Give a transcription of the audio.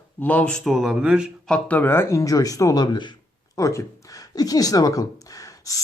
Loves da olabilir. Hatta veya enjoys da olabilir. Okey. İkincisine bakalım.